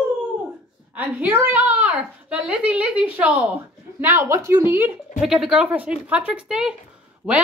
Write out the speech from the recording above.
And here we are, the Lizzy Lizzy Show. Now, what do you need to get a girl for St. Patrick's Day? Well,